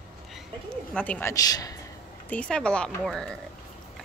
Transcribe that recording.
Nothing much. They used to have a lot more.